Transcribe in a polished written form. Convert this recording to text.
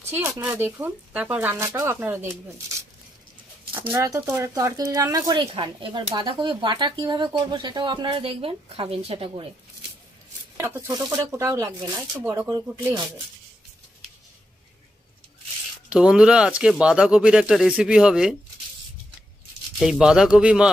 আপনারা দেখুন, তারপর রান্নাটাও আপনারা দেখবেন। আপনারা তো তরকারি রান্না করেই খান, এবার বাঁধাকপি বাটা কিভাবে করব সেটাও আপনারা দেখবেন, খাবেন সেটা করে। অত ছোট করে কোটাও লাগবে না, একটু বড় করে কুটলেই হবে। তো বন্ধুরা, আজকে বাঁধাকপির একটা রেসিপি হবে। এই বাঁধাকপি মা।